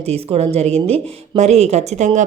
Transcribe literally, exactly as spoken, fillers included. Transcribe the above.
తీసుకోవడం జరిగింది. మరి ఖచ్చితంగా.